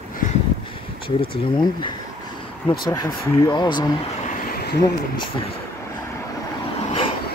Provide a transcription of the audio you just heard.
شجرة الليمون. أنا بصراحة في معظم، مش في.